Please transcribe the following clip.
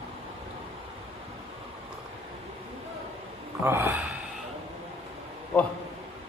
Oh.